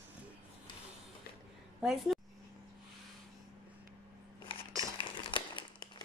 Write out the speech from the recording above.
Well, it's not.